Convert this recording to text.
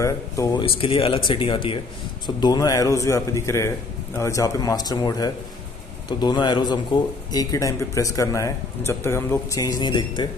है तो इसके लिए अलग सेटिंग आती है। सो दोनों एरोज जो यहाँ पे दिख रहे हैं जहाँ पे मास्टर मोड है, तो दोनों एरोज हमको एक ही टाइम पे प्रेस करना है जब तक हम लोग चेंज नहीं देखते।